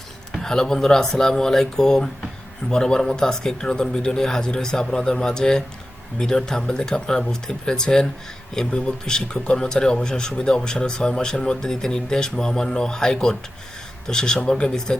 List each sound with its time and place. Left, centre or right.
0.3 s speech: centre